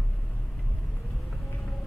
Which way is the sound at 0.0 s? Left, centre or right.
Centre.